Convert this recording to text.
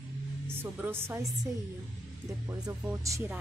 Sobrou só esse aí, ó. Depois eu vou tirar.